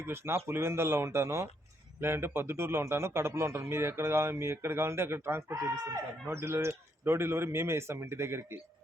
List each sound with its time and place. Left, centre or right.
0.0 s a man's voice: right